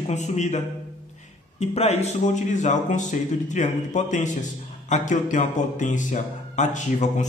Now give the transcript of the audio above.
Consumida. E para isso vou utilizar o conceito de triângulo de potências. Aqui eu tenho a potência ativa.